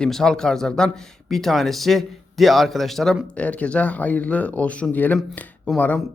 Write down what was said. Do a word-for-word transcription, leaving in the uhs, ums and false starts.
Halka arzlardan bir tanesi diye arkadaşlarım. Herkese hayırlı olsun diyelim. Umarım.